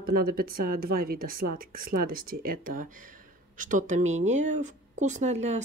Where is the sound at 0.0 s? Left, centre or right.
Right.